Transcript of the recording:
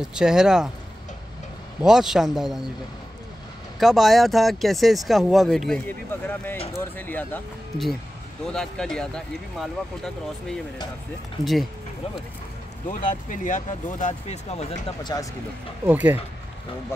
चेहरा बहुत शानदार दानिश भाई। कब आया था, कैसे इसका हुआ वेट गेन? ये भी बकरा मैं इंदौर से लिया था जी। दो दांत का लिया था। ये भी मालवा कोटा क्रॉस में ही है मेरे हिसाब से। जी। बराबर। दो दांत पे लिया था, दो दांत पे इसका वजन था 50 किलो। ओके। तो।